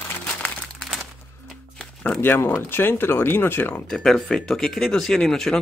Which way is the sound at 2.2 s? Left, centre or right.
Left.